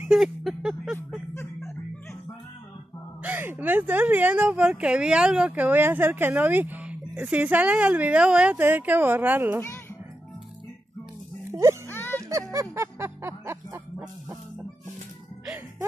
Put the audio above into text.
Me estoy riendo porque vi algo que voy a hacer que no vi. Si sale en el video voy a tener que borrarlo.